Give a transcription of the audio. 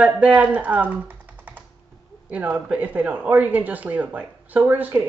But then, you know, but if they don't, or you can just leave it blank. So we're just going to